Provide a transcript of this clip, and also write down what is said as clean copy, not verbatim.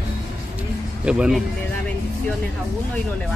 Qué bueno. Él le da bendiciones a uno y lo levanta.